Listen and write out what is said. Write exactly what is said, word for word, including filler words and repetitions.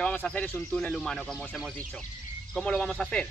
Que vamos a hacer es un túnel humano, como os hemos dicho. ¿Cómo lo vamos a hacer?